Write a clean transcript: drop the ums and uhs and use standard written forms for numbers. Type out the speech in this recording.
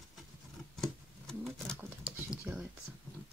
Вот так вот это все делается.